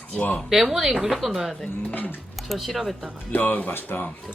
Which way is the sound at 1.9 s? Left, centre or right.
Left.